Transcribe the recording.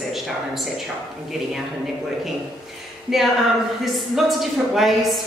Research done, etc., and getting out and networking. Now, there's lots of different ways.